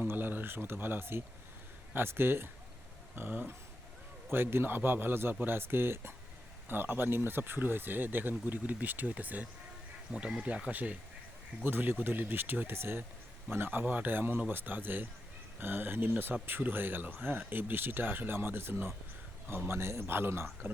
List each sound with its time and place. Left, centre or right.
0.0 s speech: right
10.1 s speech: centre; by 20.7 s right